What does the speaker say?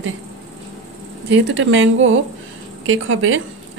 যেহেতু এটা mango cake হবে,